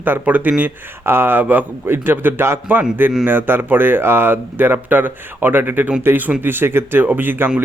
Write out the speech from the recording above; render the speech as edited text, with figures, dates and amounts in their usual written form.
তারপরে তিনি ইন্টারভিউতে ডাক পান। দেন তারপরে thereafter order dated 23/29, সেক্ষেত্রে অভিজিৎ গাঙ্গুলি।